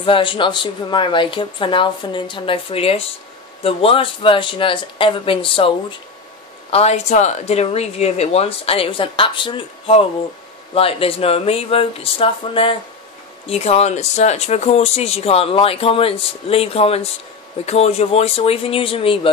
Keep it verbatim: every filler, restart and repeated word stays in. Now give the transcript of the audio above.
Version of Super Mario Maker for now for Nintendo three D S. The worst version that has ever been sold. I did a review of it once and it was an absolute horrible. Like, there's no amiibo stuff on there. You can't search for courses, you can't like comments, leave comments, record your voice, or even use amiibo.